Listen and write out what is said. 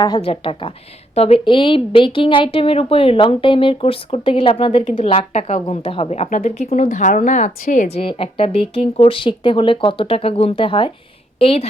4000 টাকা। তবে এই বেকিং আইটেমের উপরে লং টাইমের কোর্স করতে গেলে আপনাদের কিন্তু লাখ টাকাও গুনতে হবে। আপনাদের কি কোনো ধারণা আছে যে একটা বেকিং কোর্স শিখতে হলে কত টাকা গুনতে হয়? এই